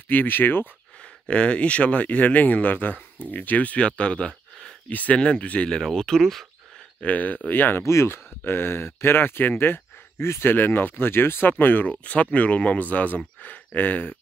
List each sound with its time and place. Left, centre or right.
0.1 s speech: left
1.2 s speech: centre
4.8 s speech: left; by 6.4 s centre
7.0 s speech: left
7.8 s speech: left